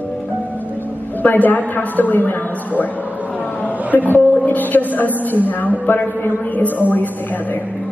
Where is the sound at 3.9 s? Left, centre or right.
Left.